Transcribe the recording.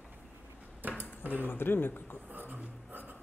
அதே மாதிரி நெக்குக்கும்.